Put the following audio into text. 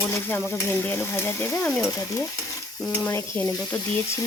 বলেছে আমাকে ভেন্ডি আলু ভাজা দেবে, আমি ওটা দিয়ে মানে খেয়ে নেবো। তো দিয়েছিল।